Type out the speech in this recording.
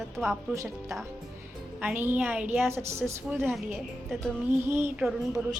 वापरू शकता आणि ही आयडिया सक्सेसफुल झाली आहे, तर तुम्हीही करून बघू.